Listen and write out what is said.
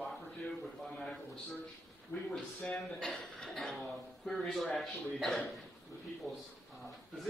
Cooperative with biomedical research. We would send queries, or actually the people's physicians.